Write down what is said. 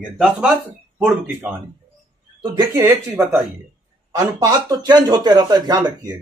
10 वर्ष पूर्व की कहानी है। तो देखिए एक चीज बताइए, अनुपात तो चेंज होते रहता है, ध्यान रखिएगा।